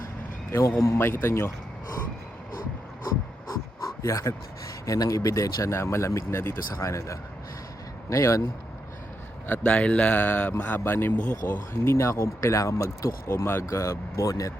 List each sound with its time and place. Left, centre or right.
0.9 s speech: left
3.8 s dog: left
4.9 s speech: left
9.5 s speech: centre; by 14.5 s left